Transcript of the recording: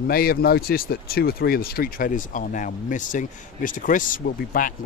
May have noticed that 2 or 3 of the street traders are now missing. Mr. Chris will be back.